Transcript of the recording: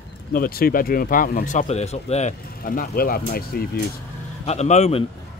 Another two-bedroom apartment on top of this up there, and that will have nice sea views. At the moment,